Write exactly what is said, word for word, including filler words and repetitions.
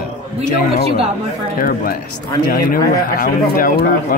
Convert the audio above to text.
We know what you got, my friend. Karrablast. I mean, Dino Houndour.